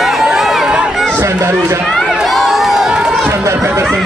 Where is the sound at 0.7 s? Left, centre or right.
Centre.